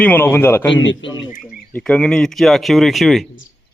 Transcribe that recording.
म्हणू आपण त्याला कंगनी. ही कंगनी इतकी आखीव रेखीव आहे.